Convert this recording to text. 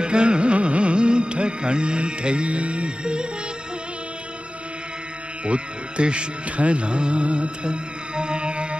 कण्ठकण्ठैः। उत्तिष्ठ नाथ।